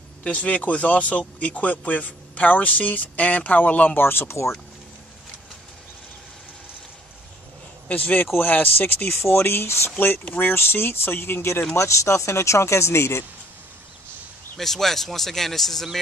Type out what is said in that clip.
This vehicle is also equipped with power seats and power lumbar support. This vehicle has 60-40 split rear seats, so you can get as much stuff in the trunk as needed. Miss West, once again, this is Amir.